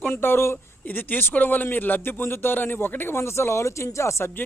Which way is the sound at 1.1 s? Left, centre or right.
Left.